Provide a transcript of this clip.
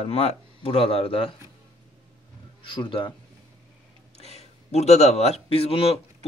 Buralarda. Şurada. Burada da var. Biz bunu